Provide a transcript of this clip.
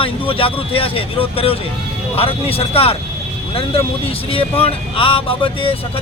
હિન્દુઓ જાગૃત થયા છે, વિરોધ કર્યો છે. ભારતની સરકાર, નરેન્દ્ર મોદી શ્રીએ પણ આ બાબતે સખત.